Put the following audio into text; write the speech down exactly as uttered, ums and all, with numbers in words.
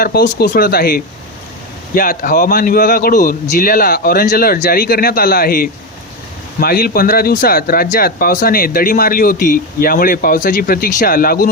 पाऊस कोसळत आहे. यात हवामान विभागाकडून जिल्ह्याला ऑरेंज अलर्ट जारी करण्यात आला आहे. मागील पंधरा दिवसात राज्यात पावसाने दडी मारली होती. यामुळे पावसाची प्रतीक्षा लागून.